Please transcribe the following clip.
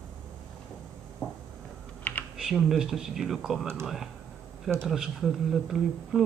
Și unde este sigiliu Common mai? Piatra sufletului plus.